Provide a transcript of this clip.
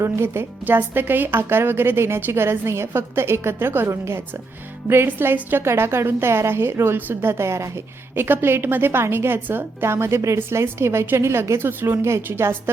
घेते. जास्त काही आकार वगैरे देण्याची गरज नाही आहे, फक्त एकत्र करून घ्यायचं. ब्रेड स्लाइसच्या कडा काढून तयार आहे, रोलसुद्धा तयार आहे. एका प्लेटमध्ये पाणी घ्यायचं, त्यामध्ये ब्रेड स्लाइस ठेवायची आणि लगेच उचलून घ्यायची. जास्त